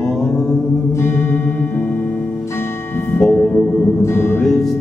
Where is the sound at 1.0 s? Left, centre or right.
Left.